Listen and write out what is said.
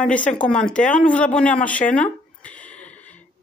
Laisser un commentaire, vous abonner à ma chaîne.